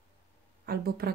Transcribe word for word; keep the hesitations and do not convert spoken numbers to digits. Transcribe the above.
Albo